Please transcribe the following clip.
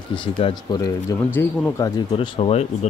কৃষিকাজ করে, যেমন যেই কোনো কাজই করে সবাই।